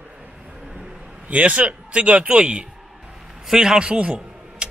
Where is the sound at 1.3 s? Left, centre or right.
Right.